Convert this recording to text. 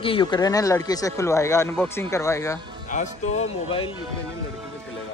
कि यूक्रेनियन लड़की से खुलवाएगा, अनबॉक्सिंग करवाएगा। आज तो मोबाइल यूक्रेनियन लड़की से खुलेगा।